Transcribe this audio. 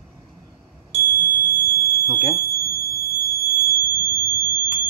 Hwnkhe.